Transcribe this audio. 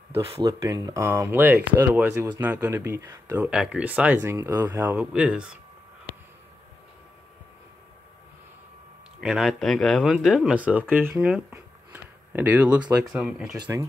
the flipping legs. Otherwise, it was not going to be the accurate sizing of how it is. And I think I haven't done myself, because you know, it looks like something interesting.